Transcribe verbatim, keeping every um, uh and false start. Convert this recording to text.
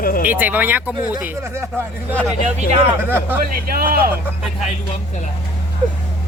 เอใจบางยากก็มูติ เด้อพี่ดาวพูดเลยเด้อ ไปไทยรวมเสร็จละ